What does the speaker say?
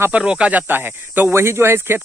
पर रोका जाता है। तो वही जो है इस खेत।